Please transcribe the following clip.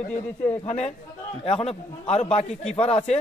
দিয়ে দিচ্ছে এখানে, এখনো আরো বাকি কিপার আছে।